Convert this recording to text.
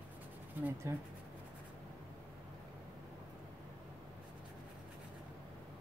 Meter.